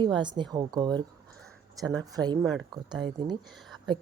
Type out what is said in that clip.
ವಾಸನೆ ಹೋಗೋವರೆಗೂ ಚೆನ್ನಾಗಿ ಫ್ರೈ ಮಾಡ್ಕೋತಾ ಇದ್ದೀನಿ.